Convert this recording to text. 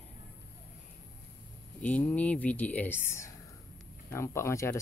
Ini VDS. Nampak macam ada.